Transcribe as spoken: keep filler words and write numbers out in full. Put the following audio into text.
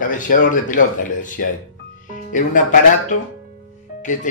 Cabeceador de pelota, le decía él. Era un aparato que